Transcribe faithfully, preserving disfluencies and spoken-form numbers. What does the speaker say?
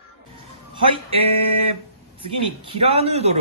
はい、えー、次にキラーヌードル。